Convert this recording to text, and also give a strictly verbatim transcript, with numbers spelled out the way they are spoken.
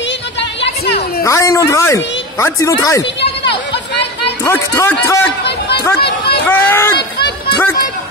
Rein und rein. Ranziehen und rein. Drück, drück, drück, drück, drück, drück.